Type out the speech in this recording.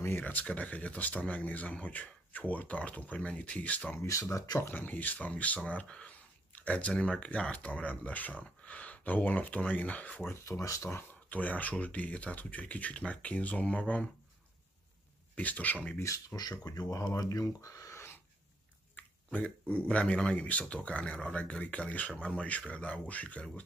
Méreckedek egyet, aztán megnézem, hogy hol tartok, vagy mennyit híztam vissza, de hát csak nem híztam vissza, mert edzeni meg jártam rendesen. De holnaptól megint folytatom ezt a tojásos diétát, úgyhogy kicsit megkínzom magam. Biztos, ami biztos, csak hogy jól haladjunk. Meg remélem, megint vissza tudok állni erre a reggeli kelésre, már ma is például sikerült.